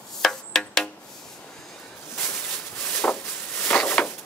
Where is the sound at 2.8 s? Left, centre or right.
Centre.